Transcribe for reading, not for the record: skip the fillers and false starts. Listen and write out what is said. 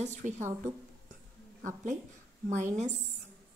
Just we have to apply minus.